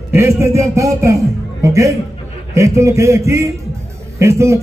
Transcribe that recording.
Este es de Altata, ¿ok? Esto es lo que hay aquí. Esto es lo que